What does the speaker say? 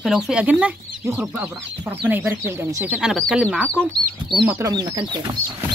فلو في اجنه يخرج بقى براحته. فربنا يبارك للجميع. شايفين أنا بتكلم معاكم وهم طلعوا من مكان تاني.